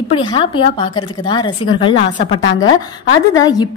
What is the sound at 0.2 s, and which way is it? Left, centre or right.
A woman's voice, centre.